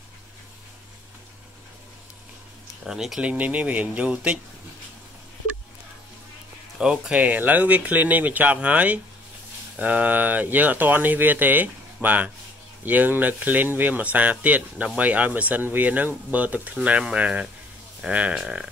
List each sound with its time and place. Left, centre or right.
2.8 s speech: centre
3.3 s speech: right
6.8 s speech: centre